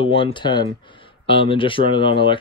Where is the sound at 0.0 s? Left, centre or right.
Centre.